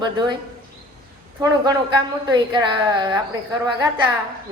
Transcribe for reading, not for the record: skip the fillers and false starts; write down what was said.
બધું થોડું ઘણું કામ હતું એ આપણે કરવા ગાતા.